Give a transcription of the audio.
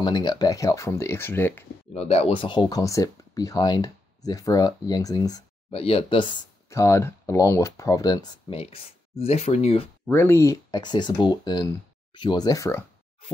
Summoning it back out from the extra deck. You know, that was the whole concept behind Zefra Yang Zings. But yeah, this card, along with Providence, makes Zefraniu really accessible in pure Zefra.